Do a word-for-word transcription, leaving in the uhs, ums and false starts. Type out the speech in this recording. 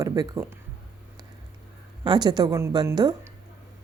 ಬರಬೇಕು. ಆಚೆ ತೊಗೊಂಡು ಬಂದು.